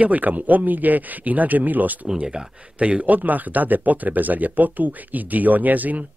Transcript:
Djevojka mu omilje i nađe milost u njega, te joj odmah dade potrebe za ljepotu i dio njezin.